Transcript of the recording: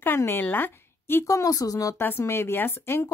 canela y como sus notas medias.